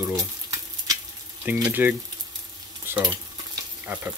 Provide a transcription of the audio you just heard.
Little thingamajig. So I pepper.